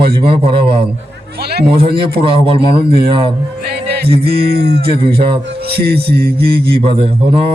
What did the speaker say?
Jibar parapang. Mo sanye pura hobal manuj nei ar. Jidi jedung sat, si si gi gi bade hono.